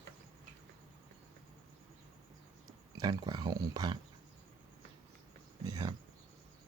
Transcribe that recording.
ด้านขวาขององค์พระ นี่ครับ